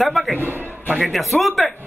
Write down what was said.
¿Sabes para qué? Para que te asuste.